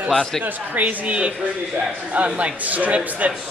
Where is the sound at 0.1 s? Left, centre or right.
Centre.